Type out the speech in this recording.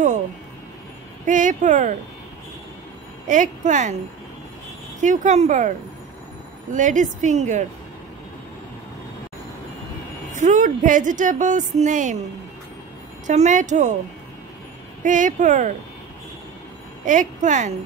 Pepper, eggplant, cucumber, lady's finger. Fruit vegetables name: tomato, pepper, eggplant.